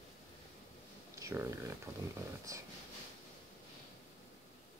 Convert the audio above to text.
Şöyle yapalım. Evet.